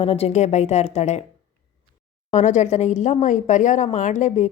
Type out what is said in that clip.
ಮನೋಜಂಗೆ ಬೈತಾ ಇರ್ತಾಳೆ. ಮನೋಜ್ ಹೇಳ್ತಾನೆ, ಇಲ್ಲಮ್ಮ, ಈ ಪರಿಹಾರ ಮಾಡಲೇಬೇಕು.